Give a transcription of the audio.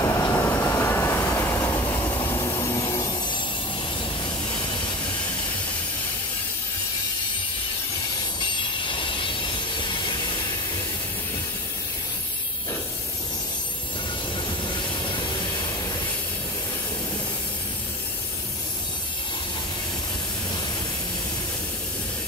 (no speech)